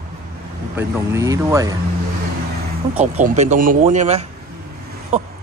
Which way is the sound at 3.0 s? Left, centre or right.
Right.